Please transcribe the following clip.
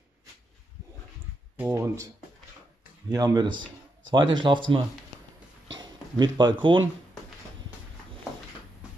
Und hier haben wir das zweite Schlafzimmer mit Balkon.